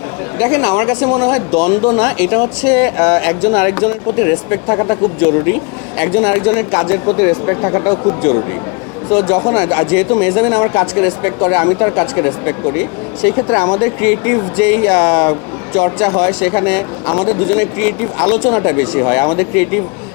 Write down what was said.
দেখেন, আমার কাছে মনে হয় দ্বন্দ্ব না, এটা হচ্ছে একজন আরেকজনের প্রতি রেসপেক্ট থাকাটা খুব জরুরি, একজন আরেকজনের কাজের প্রতি রেসপেক্ট থাকাটাও খুব জরুরি। তো যখন যেহেতু মেহজাবিন আমার কাজকে রেসপেক্ট করে, আমি তার কাজকে রেসপেক্ট করি, সেই ক্ষেত্রে আমাদের ক্রিয়েটিভ যেই চর্চা হয় সেখানে আমাদের দুজনের ক্রিয়েটিভ আলোচনাটা বেশি হয়, আমাদের ক্রিয়েটিভ।